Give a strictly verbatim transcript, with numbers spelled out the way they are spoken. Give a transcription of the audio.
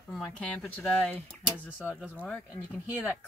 From my camper today has decided it doesn't work, and you can hear that.